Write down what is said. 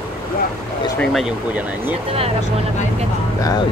És még megyünk ugyanennyit. Szerintem elrabolnak minket. De.